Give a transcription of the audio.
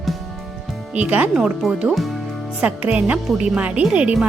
ಈಗ ನೋಡ್ಬೋದು, ಸಕ್ಕರೆಯನ್ನು ಪುಡಿ ಮಾಡಿ ರೆಡಿ.